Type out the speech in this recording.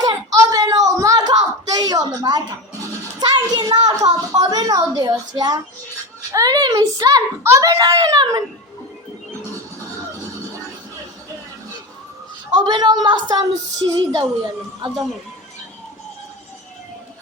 Abone ol, knockout diyorum Hakan. Sanki knockout abone ol diyoruz ya. Öyleymiş lan. Abone olun. Abone olmazsanız sizi de uyarım. Adam olun.